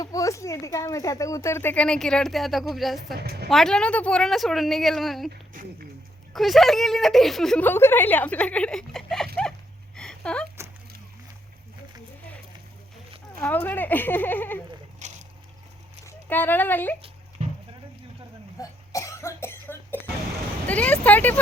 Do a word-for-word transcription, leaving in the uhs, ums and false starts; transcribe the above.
पोहोचली ती, काय माहिती आता उतरते का नाही की रडते आता खूप जास्त. वाटलं नव्हतं पोरांना सोडून निघेल म्हणून. खुशाल गेली ना ती, बघू राहिली आपल्याकडे. हा? अवघड आहे. काय रडायला लागली तरी? थर्टी.